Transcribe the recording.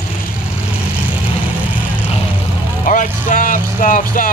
All right, stop, stop, stop.